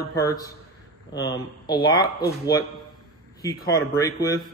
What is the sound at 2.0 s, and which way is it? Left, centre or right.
Speech, left.